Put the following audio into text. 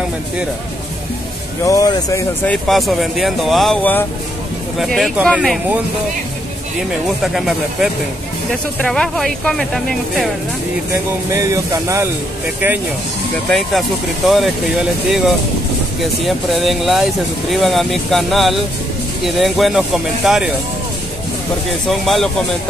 Mentira. Yo de 6 a 6 paso vendiendo agua, respeto a medio mundo y me gusta que me respeten. De su trabajo ahí come también usted, ¿verdad? Y tengo un medio canal pequeño de 30 suscriptores que yo les digo que siempre den like, se suscriban a mi canal y den buenos comentarios, porque son malos comentarios.